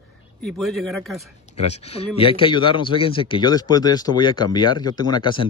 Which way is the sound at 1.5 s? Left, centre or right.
Centre.